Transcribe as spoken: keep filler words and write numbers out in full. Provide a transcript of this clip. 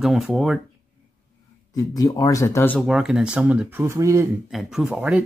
Going forward. The, the artist that does the work and then someone to proofread it and, and proof art it.